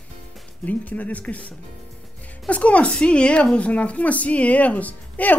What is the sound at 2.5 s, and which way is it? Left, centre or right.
Speech, left.